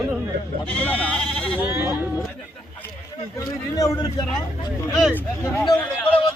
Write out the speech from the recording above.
మీరు.